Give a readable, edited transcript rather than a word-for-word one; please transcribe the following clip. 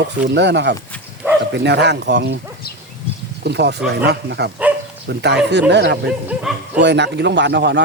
60เด้อนะครับ ก็เป็นแนวทางของ คุณพ่อสวยเนาะนะครับเพิ่นตายขึ้นเด้อนะครับเป็น ป่วยหนักอยู่โรงพยาบาลเนาะพ่อเนาะ